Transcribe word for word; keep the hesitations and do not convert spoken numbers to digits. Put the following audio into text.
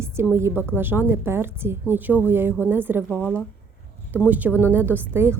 Мої баклажани, перці, нічого я його не зривала, тому що воно не достигло.